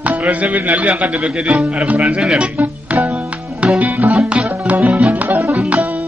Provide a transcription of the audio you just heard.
Brazzaville na li an ka debe ke di, a ra français ɲa ri.